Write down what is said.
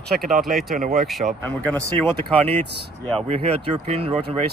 Check it out later in the workshop and we're gonna see what the car needs. Yeah, we're here at European Road and Race.